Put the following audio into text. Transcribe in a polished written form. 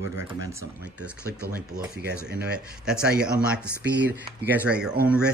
Would recommend something like this. Click the link below if you guys are into it. That's how you unlock the speed. You guys are at your own risk.